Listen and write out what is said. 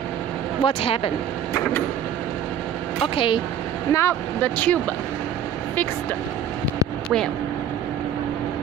What happened? Okay, now the tube fixed well.